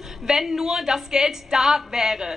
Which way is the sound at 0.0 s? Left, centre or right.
Centre.